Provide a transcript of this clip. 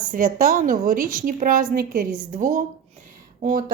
Свята, новорічні праздники, Різдво. От.